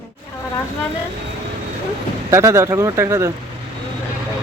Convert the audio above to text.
আবার আসবানে। টাটা দাও ঠাকুমার, টাটা দাও।